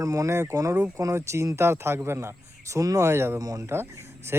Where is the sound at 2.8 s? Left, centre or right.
Right.